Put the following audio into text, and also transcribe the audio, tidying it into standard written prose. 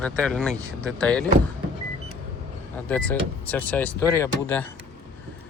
Ретельний детейлінг, де ця вся історія буде.